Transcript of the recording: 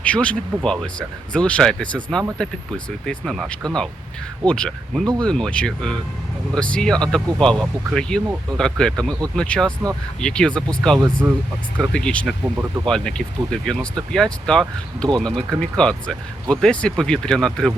Що ж відбувалося? Залишайтеся з нами та підписуйтесь на наш канал. Отже, минулої ночі Росія атакувала Україну ракетами одночасно, які запускали з стратегічних бомбардувальників Ту-95 та дронами камікадзе. В Одесі повітряна тривога.